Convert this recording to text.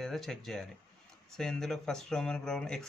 లేదో చెక్ చేయాలి. సో ఇందులో first Roman problem X.